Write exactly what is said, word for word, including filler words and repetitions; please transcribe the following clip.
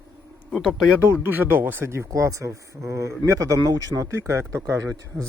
Ну, тобто я ду- дуже довго сидів, клацав е, методом научного тыка, як то кажуть.